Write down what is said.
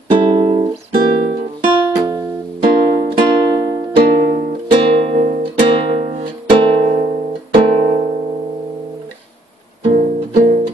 (no speech)